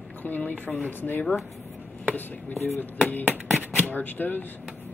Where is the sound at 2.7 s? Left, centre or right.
Left.